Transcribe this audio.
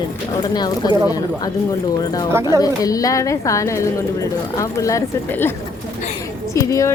ഉടനെ അവർക്കത് വേണം, അതും കൊണ്ട് ഓടാ. അത് എല്ലാവരുടെയും സാധനം എല്ലാം കൊണ്ട് ഇവിടെ ഇടുക. ആ പിള്ളേർ സെറ്റെല്ലാം ചിരിയോട്.